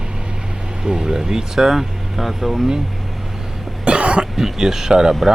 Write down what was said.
Tu w lewicę kazał mi. Jest szara brama.